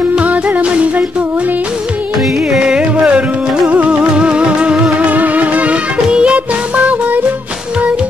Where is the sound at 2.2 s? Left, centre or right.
Centre.